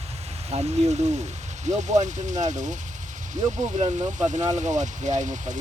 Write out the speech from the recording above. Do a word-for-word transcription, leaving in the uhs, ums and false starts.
ధన్యుడు. యోబు అంటున్నాడు, యోబు గ్రంథం పద్నాలుగవ అధ్యాయము పది.